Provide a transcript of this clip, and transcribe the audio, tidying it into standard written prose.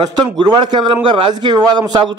ప్రస్తుతం గుడివాడ కేంద్రంగా రాజకీయ వివాదం సాగుతోంది.